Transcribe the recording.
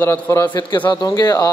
खुराफियत के साथ होंगे।